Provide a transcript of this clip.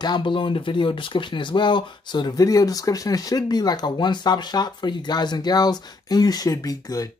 down below in the video description as well. So the video description should be like a one-stop shop for you guys and gals, and you should be good.